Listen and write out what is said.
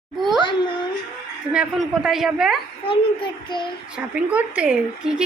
তুমি এখন কোথায় যাবে? শপিং করতে। কি কি?